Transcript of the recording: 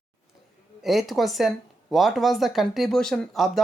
Eighth question, what was the contribution of the